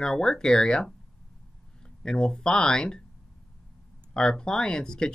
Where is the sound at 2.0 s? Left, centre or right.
Centre.